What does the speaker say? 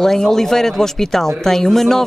Em Oliveira do Hospital tem uma nova